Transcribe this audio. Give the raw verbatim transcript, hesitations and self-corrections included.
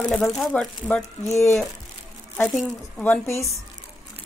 Available था, but but ये I think one piece.